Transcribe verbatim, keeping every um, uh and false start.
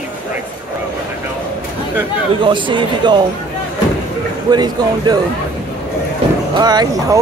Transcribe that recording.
We're gonna see if he gonna, what he's gonna do. All right, he hold.